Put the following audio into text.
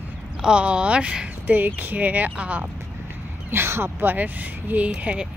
और देखिए आप यहाँ पर ये है।